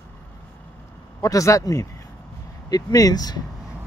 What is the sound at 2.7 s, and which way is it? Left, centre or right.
Speech, left.